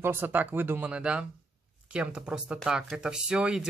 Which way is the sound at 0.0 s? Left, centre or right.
Right.